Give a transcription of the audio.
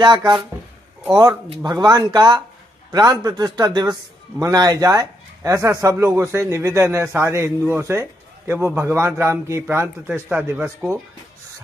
कर और भगवान का प्राण प्रतिष्ठा दिवस मनाया जाए। ऐसा सब लोगों से निवेदन है, सारे हिंदुओं से, कि वो भगवान राम की प्राण प्रतिष्ठा दिवस को।